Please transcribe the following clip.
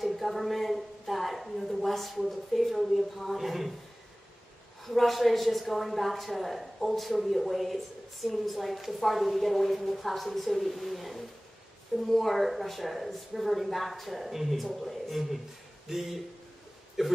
Government that the West would look favorably upon. And Russia is just going back to old Soviet ways. It seems like the farther we get away from the collapse of the Soviet Union, the more Russia is reverting back to its old ways. If we